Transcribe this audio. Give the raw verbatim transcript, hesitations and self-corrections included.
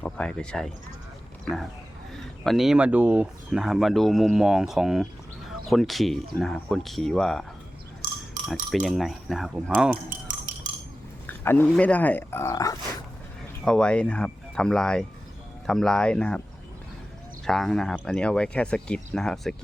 พ่อพลายกระชัย นะครับ วันนี้มาดูนะครับมาดูมุมมองของ คนขี่นะครับ คนขี่ว่า อาจจะเป็นยังไงนะครับผมเอา อันนี้ไม่ได้อ่า เอาไว้นะครับทำลาย ทำร้ายนะครับ ช้างนะครับ อันนี้เอาไว้แค่สะกิดนะครับสะกิด